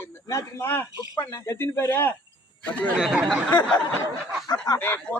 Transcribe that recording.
என்னத்துக்குமா? Book பண்ண. எத்தனை பேரு? டேய்.